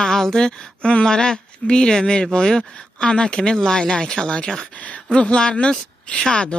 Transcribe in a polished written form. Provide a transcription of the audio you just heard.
Aldı, onlara bir ömür boyu ana kimi laylay çalacaq. Ruhlarınız şad.